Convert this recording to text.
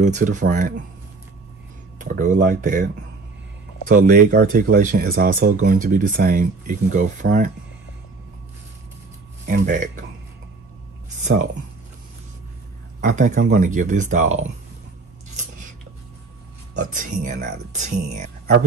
Do it to the front or do it like that. So leg articulation is also going to be the same. It can go front and back. So I think I'm going to give this doll a 10 out of 10. I